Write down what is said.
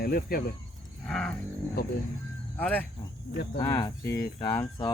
เลือดเพียบเลย ตบเอง เอาเลย 5 4 3 2